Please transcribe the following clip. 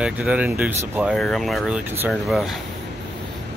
I didn't do supplier. I'm not really concerned about.